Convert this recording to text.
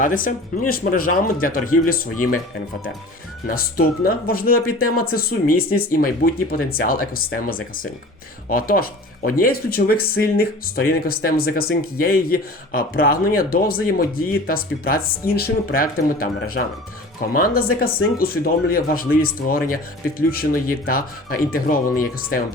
Між мережами для торгівлі своїми NFT. Наступна важлива підтема — це сумісність і майбутній потенціал екосистеми zkSync. Отож, однією з ключових сильних сторін екосистеми zkSync є її прагнення до взаємодії та співпраці з іншими проектами та мережами. Команда zkSync усвідомлює важливість створення підключеної та інтегрованої екосистеми.